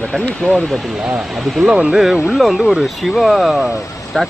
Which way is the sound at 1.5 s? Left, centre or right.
Centre.